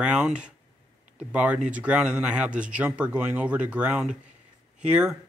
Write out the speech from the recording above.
Ground. The bar needs ground, and then I have this jumper going over to ground here.